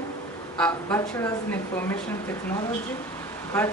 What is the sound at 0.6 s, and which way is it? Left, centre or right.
Speech, centre.